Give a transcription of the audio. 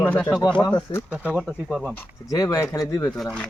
আমরা চেষ্টা করবাম, চেষ্টা করতেছি, করবাম। যে ভাই খালি দিবে তোরা আমরা।